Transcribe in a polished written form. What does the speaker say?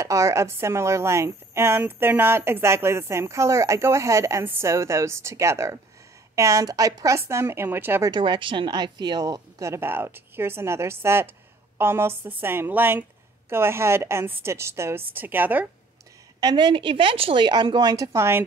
Are of similar length and they're not exactly the same color, I go ahead and sew those together. And I press them in whichever direction I feel good about. Here's another set, almost the same length. Go ahead and stitch those together. And then eventually I'm going to find